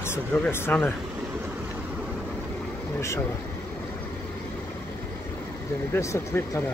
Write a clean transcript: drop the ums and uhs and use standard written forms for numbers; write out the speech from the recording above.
Sa druge strane Nišava. 90 litara.